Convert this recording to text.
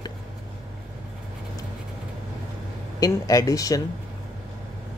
In addition,